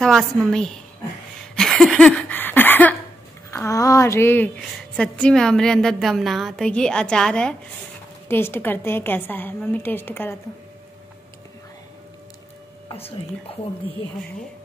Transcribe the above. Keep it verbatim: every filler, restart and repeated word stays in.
शाबाश मम्मी। अरे सच्ची में हमरे अंदर दम ना। तो ये अचार है, टेस्ट करते हैं कैसा है। मम्मी टेस्ट करा तो। सही खोल दिए है।